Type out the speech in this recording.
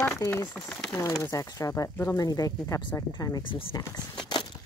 Got these. This really was extra, but little mini baking cups so I can try and make some snacks.